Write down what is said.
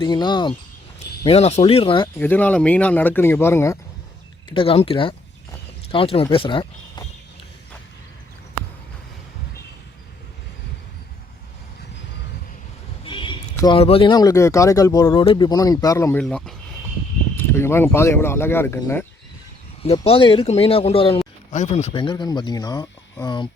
பார்த்தீங்கன்னா மெயினாக நான் சொல்லிடுறேன் எதனால் மெயினாக நடக்குதுங்க பாருங்கள், கிட்ட காமிக்கிறேன், காமிச்சு நம்ம பேசுகிறேன். ஸோ அது பார்த்தீங்கன்னா உங்களுக்கு காரைக்கால் போகிற ரோடு, இப்படி போனால் நீங்கள் பேரளம் போயிடலாம். இங்கே பாருங்கள் பாதை எவ்வளோ அழகாக இருக்குன்னு. இந்த பாதை எதுக்கு மெயினாக கொண்டு வரணும்? ஹாய் ஃப்ரெண்ட்ஸ், இப்போ எங்கே இருக்கான்னு பார்த்தீங்கன்னா